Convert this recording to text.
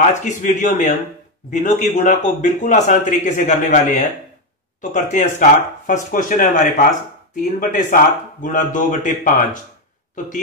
आज की इस वीडियो में हम भिन्नों की गुणा को बिल्कुल आसान तरीके से करने वाले हैं, तो करते हैं start. First question है हमारे पास 3/7 गुणा 2/5। तो